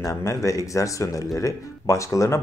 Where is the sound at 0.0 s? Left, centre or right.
Left.